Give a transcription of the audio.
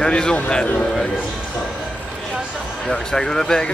Jao, die zon, hè. Jao, ich zèk, det ben ik.